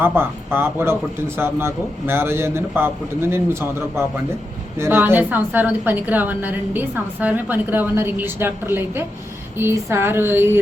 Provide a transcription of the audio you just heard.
పాప కూడా పుట్టింది సార్. నాకు మ్యారేజ్ అయిందండి, పాప పుట్టింది. నేను 8 సంవత్సరాల పాప అండి. బాగానే సంసారం అది పనికిరావన్నారండి. సంసారమే పనికిరావన్నారు ఇంగ్లీష్ డాక్టర్లు అయితే. ఈ సారు ఈ